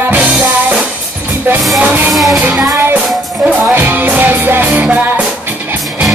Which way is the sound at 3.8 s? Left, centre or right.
Right.